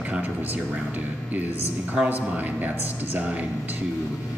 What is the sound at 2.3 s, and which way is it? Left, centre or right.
Speech, right.